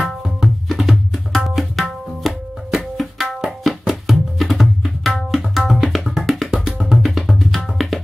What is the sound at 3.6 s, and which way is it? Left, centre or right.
Tabla, centre.